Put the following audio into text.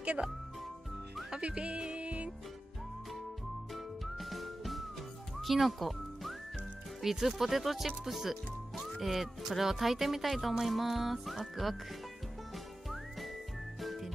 けどハピピーン。キノコ with ポテトチップス、これを炊いてみたいと思います。ワクワク。